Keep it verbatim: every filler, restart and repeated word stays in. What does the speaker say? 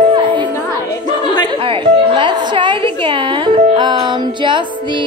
It died. All right, let's try it again. Um, just the.